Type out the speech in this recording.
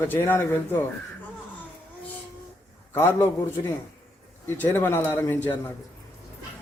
చైనానికి వెళ్తూ కారులో కూర్చుని ఈ చైన బాణాలు ఆరంభించారు నాకు.